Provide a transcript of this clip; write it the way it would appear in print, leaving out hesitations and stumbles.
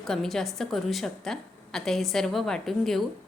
कमी जास्त करू शकता. आता हे सर्व वाटून घेऊ.